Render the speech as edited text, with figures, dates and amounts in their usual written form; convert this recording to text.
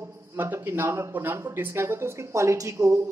मतलब कि नाउन और प्रोनाउन को डिस्क्राइब करते हैं, उसकी क्वालिटी को।